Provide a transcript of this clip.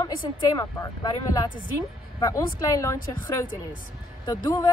Is een themapark waarin we laten zien waar ons klein landje groot in is. Dat doen we.